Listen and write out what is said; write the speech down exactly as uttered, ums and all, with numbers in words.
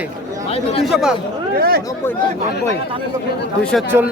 তিনশো পাঁচ। নব্বই, দুইশো চল্লিশ।